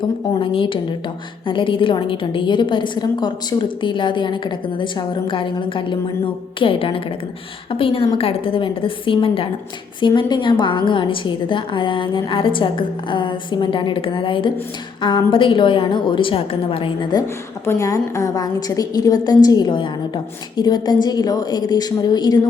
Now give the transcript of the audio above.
ഇപ്പം ഉണങ്ങിയിട്ടുണ്ട് കേട്ടോ, നല്ല രീതിയിൽ ഉണങ്ങിയിട്ടുണ്ട്. ഈ ഒരു പരിസരം കുറച്ച് വൃത്തിയില്ലാതെയാണ് കിടക്കുന്നത്. ചവറും കാര്യങ്ങളും കല്ലും മണ്ണും ഒക്കെ ആയിട്ടാണ് കിടക്കുന്നത്. അപ്പോൾ ഇനി നമുക്ക് അടുത്തത് വേണ്ടത് സിമൻറ്റാണ്. സിമൻറ്റ് ഞാൻ വാങ്ങുകയാണ് ചെയ്തത്. ഞാൻ അര ചാക്ക് സിമൻറ്റാണ് എടുക്കുന്നത്. അതായത് 50 കിലോയാണ് ഒരു ചാക്കെന്ന് പറയുന്നത്. അപ്പോൾ ഞാൻ വാങ്ങിച്ചത് 25 കിലോയാണ് കേട്ടോ. 25 കിലോ ഏകദേശം ഒരു 200.